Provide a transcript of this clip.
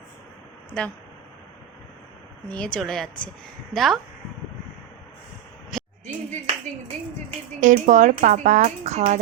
দাও, নিয়ে চলে যাচ্ছে, দাও। এরপর পাপা খাওয়া।